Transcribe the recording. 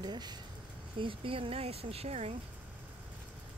Dish. He's being nice and sharing.